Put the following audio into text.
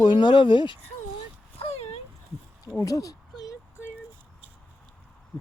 Koyunlara ver. Hayır. Hayır. Uzat. Hayır. Hayır.